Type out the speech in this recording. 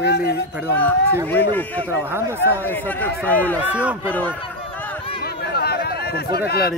Willy, perdón, sí, Willy busca trabajando esa estrangulación, pero con poca claridad.